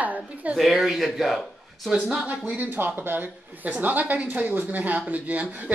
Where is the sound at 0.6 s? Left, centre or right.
Centre.